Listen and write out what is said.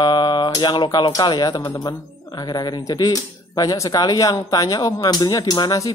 yang lokal-lokal ya teman-teman akhir-akhir ini. Jadi banyak sekali yang tanya, "Om, ngambilnya di mana sih?